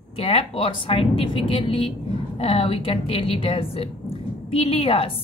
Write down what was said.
Cap, or scientifically we can tell it as pileus.